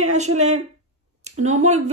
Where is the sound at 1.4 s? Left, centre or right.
Right.